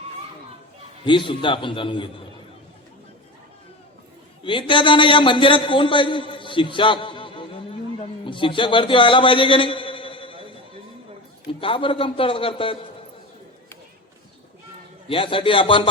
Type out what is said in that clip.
ही सुद्धा आपण जाणून घेतलं. विद्यादान या मंदिरात कोण पाहिजे? शिक्षक. शिक्षक भरती व्हायला पाहिजे की नाही? का बरं कमतरता करतायत? यासाठी आपण.